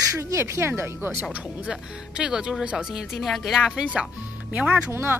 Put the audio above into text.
吃叶片的一个小虫子。这个就是小新今天给大家分享棉花虫呢。